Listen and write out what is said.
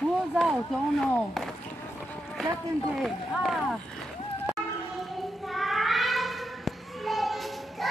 Who's out? Oh no. Second day. Ah.